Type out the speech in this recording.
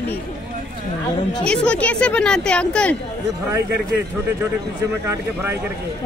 इसको कैसे बनाते हैं अंकल? ये फ्राई करके, छोटे छोटे पीसों में काट के फ्राई करके।